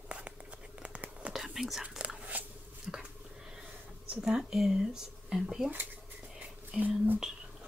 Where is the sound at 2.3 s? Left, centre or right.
Right.